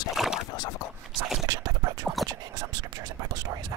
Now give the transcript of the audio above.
A more philosophical science fiction type approach while mentioning some scriptures and Bible stories.